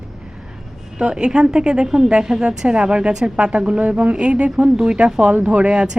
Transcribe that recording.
তো এখান থেকে দেখুন দেখা যাচ্ছে রাবার গাছের পাতাগুলো, এবং এই দেখুন দুইটা ফল ধরে আছে।